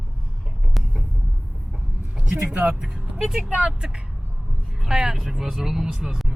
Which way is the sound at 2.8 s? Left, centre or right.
Right.